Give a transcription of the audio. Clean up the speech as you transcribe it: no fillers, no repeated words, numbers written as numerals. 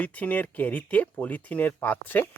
পলিথিনের ক্যারিতে, পলিথিনের পাত্রে।